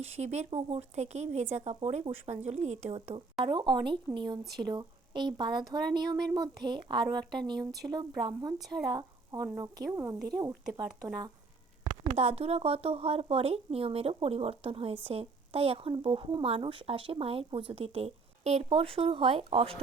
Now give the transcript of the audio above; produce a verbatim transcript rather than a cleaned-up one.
শিবের পুকুর থেকেই ভেজা কাপড়ে পুষ্পাঞ্জলি দিতে হতো। আরও অনেক নিয়ম ছিল। এই বাঁধা ধরা নিয়মের মধ্যে আরও একটা নিয়ম ছিল, ব্রাহ্মণ ছাড়া অন্য কেউ মন্দিরে উঠতে পারতো না। দাদুরা গত হওয়ার পরে নিয়মেরও পরিবর্তন হয়েছে, তাই এখন বহু মানুষ আসে মায়ের পুজো দিতে। এরপর শুরু হয় অষ্ট।